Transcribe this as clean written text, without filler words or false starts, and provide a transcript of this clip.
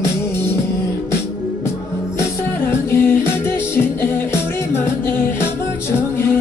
널 사랑해. 말 대신에 우리만의 암홀 정해.